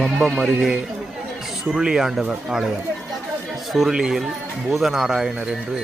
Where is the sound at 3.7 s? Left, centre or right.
Centre.